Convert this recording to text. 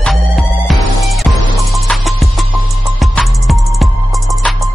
(no speech)